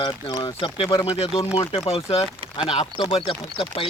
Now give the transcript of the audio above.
सप्टेंबरमध्ये दोन मोठे पाऊस आणि ऑक्टोबरच्या फक्त पहिल्या.